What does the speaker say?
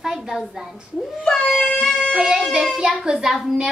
5,000. I like the fear because I've never.